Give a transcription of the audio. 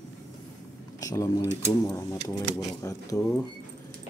Assalamualaikum warahmatullahi wabarakatuh.